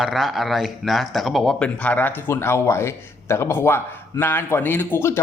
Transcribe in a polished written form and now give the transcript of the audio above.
ระอะไรนะ แต่ก็บอกว่าเป็นภาระที่คุณเอาไหว แต่ก็บอกว่านานกว่านี้นี่กูก็จะ